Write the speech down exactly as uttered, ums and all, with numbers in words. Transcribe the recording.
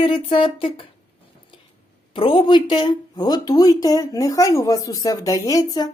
Рецептик. Пробуйте, готуйте, нехай у вас усе вдається.